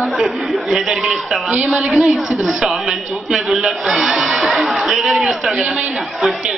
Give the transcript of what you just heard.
ఏదడిగిన ఇస్తావా? ఏమడిగినా ఇచ్చిదును. స్వామి మంచి చూపు మీద ఉన్నట్టు ఏదడిగిన ఇస్తావు కదా? ఏమైనా. ఒట్టి.